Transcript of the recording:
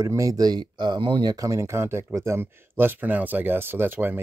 It made the ammonia coming in contact with them less pronounced, I guess. So that's why I made